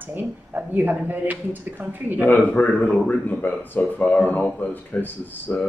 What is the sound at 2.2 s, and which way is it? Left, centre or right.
Speech, left.